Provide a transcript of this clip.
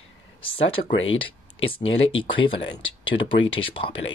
Such a grade is nearly equivalent to the British population.